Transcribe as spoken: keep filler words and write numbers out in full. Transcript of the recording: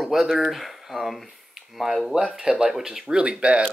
Weathered. Um, my left headlight, which is really bad.